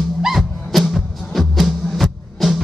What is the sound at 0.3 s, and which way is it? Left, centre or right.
Music, centre.